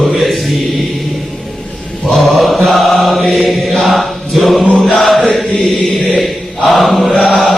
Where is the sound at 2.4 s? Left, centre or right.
Centre.